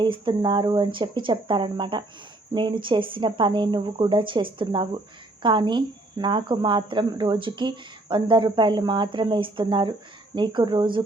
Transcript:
ఇస్తున్నారు అని చెప్పి చెప్తారనమాట. నేను చేసిన పనే నువ్వు కూడా చేస్తున్నావు, కానీ నాకు మాత్రం రోజుకి 100 రూపాయలు మాత్రమే ఇస్తున్నారు. నీకు రోజు.